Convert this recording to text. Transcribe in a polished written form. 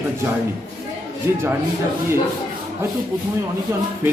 একটা জার্নি, যে জার্নিটা দিয়ে হয়তো প্রথমে অনেকে অনেক ফেল।